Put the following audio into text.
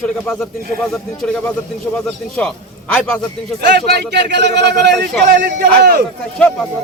টাকা, 5300, 5300 টাকা, 5300, 5300, আয় 5300, 400, 400, 5400, 5।